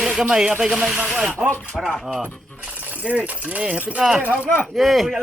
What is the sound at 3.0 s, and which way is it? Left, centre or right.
Speech, right.